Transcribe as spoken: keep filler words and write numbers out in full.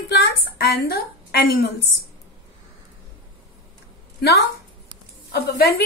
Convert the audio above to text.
Plants and the animals. Now, when we